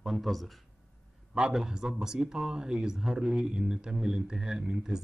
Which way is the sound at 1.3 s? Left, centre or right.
Centre.